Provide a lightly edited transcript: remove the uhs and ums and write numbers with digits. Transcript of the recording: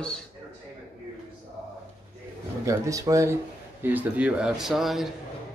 We'll go this way. Here's the view outside.